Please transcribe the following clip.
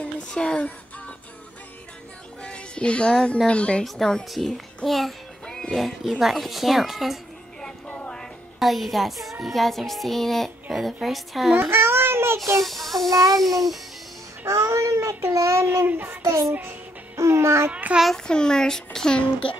In the show. You love numbers, don't you? Yeah. Yeah, you like to count. Oh, you guys are seeing it for the first time. I want to make a lemon. I want to make a lemon thing my customers can get.